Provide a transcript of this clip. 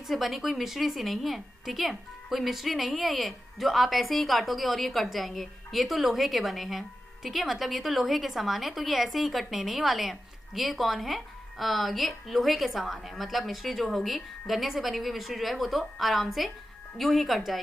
से बनी कोई मिश्री सी नहीं है, ठीक है, कोई मिश्री नहीं है ये जो आप ऐसे ही काटोगे और ये कट जाएंगे, ये तो लोहे के बने हैं, ठीक है, मतलब ये तो लोहे के समान है, तो ये ऐसे ही कटने नहीं वाले हैं। ये कौन है? ये लोहे के समान है, मतलब मिश्री जो होगी, गन्ने से बनी हुई मिश्री जो है वो तो आराम से यूं ही कट जाएगी।